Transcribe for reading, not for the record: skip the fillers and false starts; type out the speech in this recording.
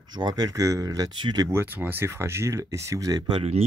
Je vous rappelle que là-dessus, les boîtes sont assez fragiles et si vous n'avez pas le